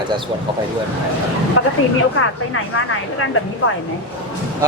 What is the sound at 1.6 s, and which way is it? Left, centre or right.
Speech, left.